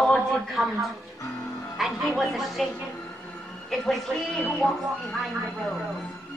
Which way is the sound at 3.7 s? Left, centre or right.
Centre.